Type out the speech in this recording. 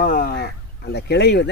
அந்த கிளை வந்து.